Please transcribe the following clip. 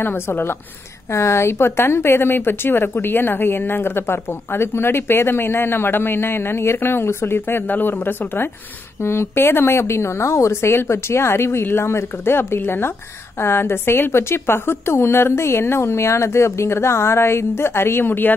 நம்ம சொல்லலாம். இப்போ தன் பேதமை பற்றி வரக்கூடிய நகை என்னங்கிறத பார்ப்போம். அதுக்கு முன்னாடி பேதமைனா என்ன, மடமைனா என்னன்னு ஏற்கனவே உங்களுக்கு சொல்லியிருப்பேன், இருந்தாலும் ஒரு முறை சொல்றேன். பேதமை அப்படின்னோன்னா ஒரு செயல் பற்றிய அறிவு இல்லாம இருக்கிறது. அப்படி இல்லைன்னா அந்த செயல் பற்றி பகுத்து உணர்ந்து என்ன உண்மையானது அப்படிங்கறத ஆராய்ந்து அறிய முடியாத.